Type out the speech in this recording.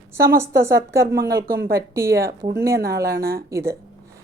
സമസ്ത സത്കർമ്മങ്ങൾക്കും പറ്റിയ പുണ്യനാളാണ് ഇത്.